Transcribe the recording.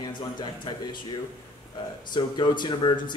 Hands on deck type issue. So go to an emergency.